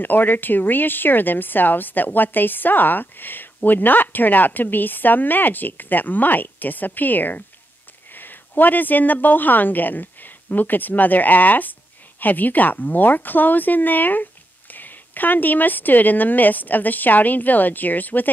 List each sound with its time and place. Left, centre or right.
0.0 s a woman's voice: left